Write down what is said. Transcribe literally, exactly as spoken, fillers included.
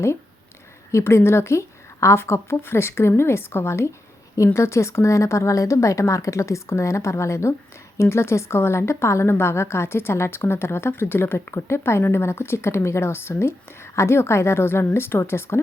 ఇప్పుడు ఇందులోకి half cup fresh క్రీమ్ని వేసుకోవాలి. ఇంట్లో చేసుకున్నదైనా పర్వాలేదు, బయట మార్కెట్లో తీసుకున్నదైనా పర్వాలేదు. ఇంట్లో చేసుకోవాలంటే పాలను బాగా కాచి చల్లార్చుకున్న తర్వాత ఫ్రిడ్జ్లో పెట్టుకుంటే పైనుండి మనకు చిక్కటి మీగడ వస్తుంది. అది ఒక ఐదారు రోజుల నుండి స్టోర్ చేసుకొని.